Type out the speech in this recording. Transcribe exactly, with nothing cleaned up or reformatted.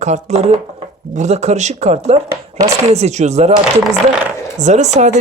Kartları burada karışık kartlar rastgele seçiyoruz. Zarı attığımızda zarı sadece